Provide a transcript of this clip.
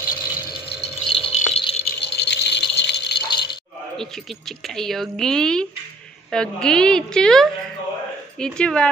इचू Kishu का योगी योगी इचू इचू।